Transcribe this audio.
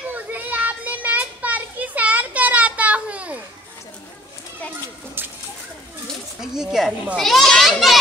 मुझे आपने math park की सैर कराता हूँ। ये क्या है?